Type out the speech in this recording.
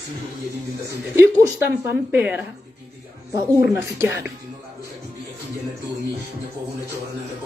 I kustan pa N pera pa urna ficadu.